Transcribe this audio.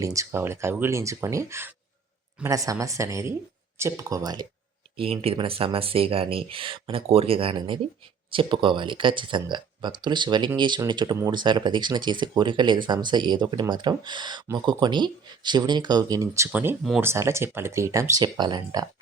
కౌగిలించుకోవాలి. కౌగిలించుకొని మన సమస్య అనేది చెప్పుకోవాలి. ఏంటిది మన సమస్య కానీ మన కోరిక కానీ అనేది చెప్పుకోవాలి ఖచ్చితంగా. భక్తులు శివలింగేశ్వరుని చుట్టూ 3 సార్లు ప్రదక్షిణ చేసి కోరిక లేదా సమస్య ఏదో ఒకటి మాత్రం మొక్కుకొని శివుడిని కౌగిలించుకొని 3 సార్లు చెప్పాలి. 3 టైమ్స్ చెప్పాలంట.